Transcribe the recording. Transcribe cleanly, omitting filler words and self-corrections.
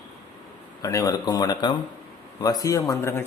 அனைவருக்கும் வணக்கம். வசிய மந்திரங்கள்.